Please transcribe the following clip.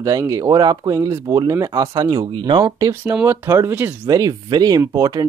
जाएंगे और आपको इंग्लिश बोलने में आसानी होगी। Now tips number third, which is very very important.